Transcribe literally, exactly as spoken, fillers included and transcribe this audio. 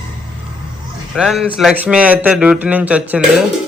Friends, Lakshmi అయితే duty నుంచి వచ్చింది.